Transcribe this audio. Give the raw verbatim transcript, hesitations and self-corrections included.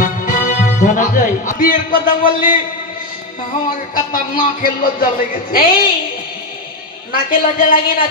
ধনঞ্জয়, বিয়ের কথা বললি আমাকে কাতার না খেয়ে লজ্জা লেগেছে। এই নাকে লজ্জা লাগে না।